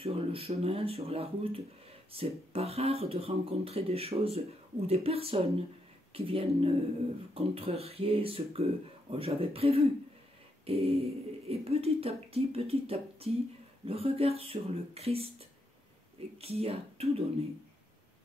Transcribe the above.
Sur le chemin, sur la route, c'est pas rare de rencontrer des choses ou des personnes qui viennent contrarier ce que j'avais prévu. Et petit à petit, petit à petit, le regard sur le Christ qui a tout donné.